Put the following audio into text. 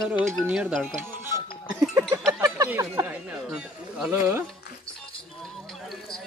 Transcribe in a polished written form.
हो junior धड्कन। Hello.